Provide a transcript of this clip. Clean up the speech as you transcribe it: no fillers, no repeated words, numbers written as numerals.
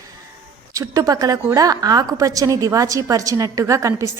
చుట్టుపక్కల కూడా ఆకుపచ్చని దివాచీ పరిచినట్టుగా కనిపిస్తుంది.